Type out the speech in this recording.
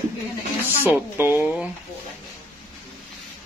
Soto.